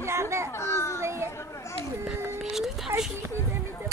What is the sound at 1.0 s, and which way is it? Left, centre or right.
Children playing, right.